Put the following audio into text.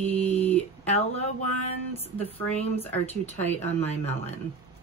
The Ella ones, the frames are too tight on my melon.